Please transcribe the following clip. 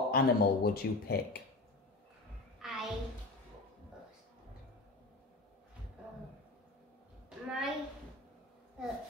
Animal would you pick? My.